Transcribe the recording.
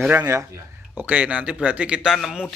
Jarang ya? Ya. Oke, nanti berarti kita nemu.